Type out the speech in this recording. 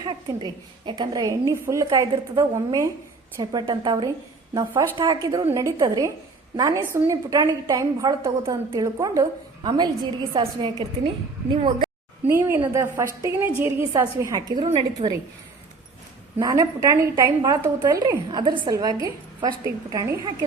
ಹಾಕ್ತೀನಿ ರೀ. ಯಾಕಂದ್ರೆ ಎಣ್ಣೆ ಫುಲ್ ಕಾಯ್ದಿರ್ತದ, ಒಮ್ಮೆ ಚಟ್ಪಟ್ ಅಂತಾವ್ರಿ. ನಾವು ಫಸ್ಟ್ ಹಾಕಿದ್ರು ನಡೀತದ್ರಿ. ನಾನೇ ಸುಮ್ಮನೆ ಪುಟಾಣಿಗೆ ಟೈಮ್ ಭಾಳ ತಗೋತ ಅಂತ ತಿಳ್ಕೊಂಡು ಆಮೇಲೆ ಜೀರಿಗೆ ಸಾಸಿವೆ ಹಾಕಿರ್ತೀನಿ. ನೀವೇನದ ಫಸ್ಟಿಗೆ ಜೀರಿಗೆ ಸಾಸಿವೆ ಹಾಕಿದ್ರು ನಡೀತದ್ರಿ. ನಾನೇ ಪುಟಾಣಿಗೆ ಟೈಮ್ ಭಾಳ ತಗೋತಲ್ರಿ, ಅದ್ರ ಸಲುವಾಗಿ ಫಸ್ಟಿಗೆ ಪುಟಾಣಿ ಹಾಕಿರ್ತೀನಿ.